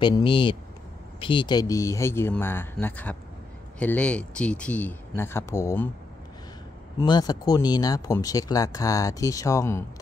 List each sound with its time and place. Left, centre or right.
0.0 s speech: centre
7.0 s speech: centre